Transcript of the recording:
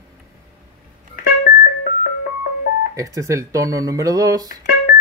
Este es el tono número 2.